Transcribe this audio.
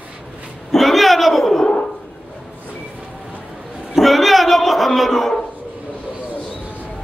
Yomi anabi, yomi anabi Muhammadu.